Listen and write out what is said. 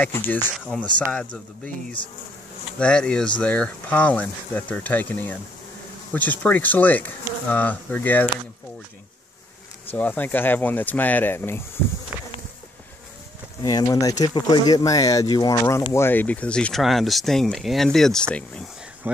Packages on the sides of the bees, that is their pollen that they're taking in, which is pretty slick. They're gathering and foraging. So I think I have one that's mad at me. And when they typically get mad, you want to run away because he's trying to sting me, and did sting me.